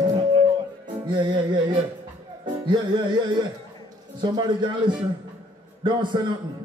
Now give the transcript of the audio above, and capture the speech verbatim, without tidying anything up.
Yeah, yeah, yeah, yeah. Yeah, yeah, yeah, yeah. Somebody can listen. Don't say nothing.